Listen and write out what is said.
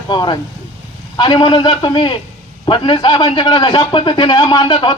पवारांची. आणि म्हणून जर तुम्ही फडणवीस साहेबांच्याकडे जशा पद्धतीने मांडत होता.